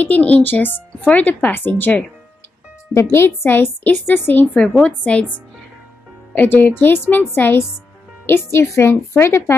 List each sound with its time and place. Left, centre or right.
0.0 s speech: left
2.9 s a woman's voice: left; by 5.2 s centre
6.3 s a woman's voice: left